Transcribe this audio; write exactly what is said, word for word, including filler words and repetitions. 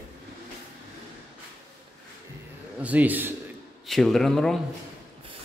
This children room.